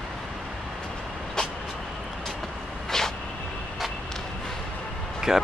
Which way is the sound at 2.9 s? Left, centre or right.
Centre.